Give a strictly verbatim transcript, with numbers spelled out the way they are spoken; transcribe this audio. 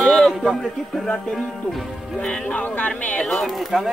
Este hombre, tipo raterito. No, Carmelo.